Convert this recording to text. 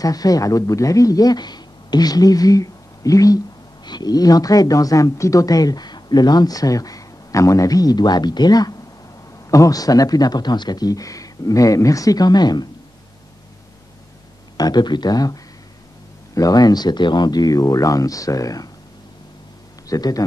Affaires à l'autre bout de la ville hier, et je l'ai vu, lui. Il entrait dans un petit hôtel, le Lancer. À mon avis, il doit habiter là. Oh, ça n'a plus d'importance, Cathy. Mais merci quand même. Un peu plus tard, Lorraine s'était rendue au Lancer. C'était un